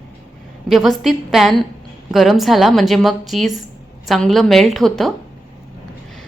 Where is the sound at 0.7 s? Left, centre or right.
Centre.